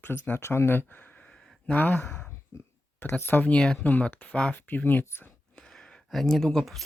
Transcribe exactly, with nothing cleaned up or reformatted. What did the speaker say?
Przeznaczony na pracownię numer dwa w piwnicy. Niedługo.